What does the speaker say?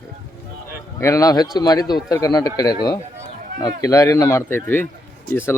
ಯಾಕಂದರೆ ನಾವು ಹೆಚ್ಚು ಮಾಡಿದ್ದು ಉತ್ತರ ಕರ್ನಾಟಕ ಕಡೆ ಅದು. ನಾವು ಕಿಲಾರಿನ ಮಾಡ್ತಾಯಿದ್ವಿ ಈ ಸಲ.